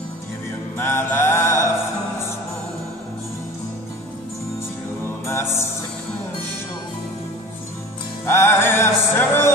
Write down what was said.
Give you my life in this world till my sickness shows. I have several.